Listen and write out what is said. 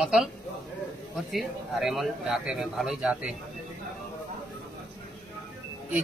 মতন করছি। আর এমন যাতে ভালোই যাতে। এই।